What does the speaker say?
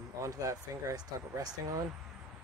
Onto that finger I talked about resting on.